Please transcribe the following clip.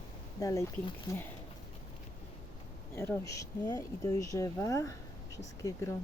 Dalej pięknie rośnie i dojrzewa. Wszystkie grona.